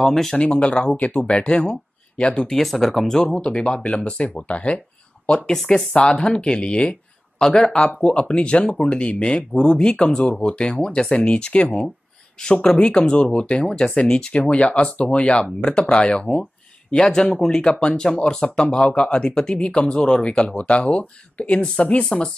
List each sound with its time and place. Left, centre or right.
0.0 s speech: centre
0.4 s speech: centre
2.5 s speech: centre
3.5 s speech: centre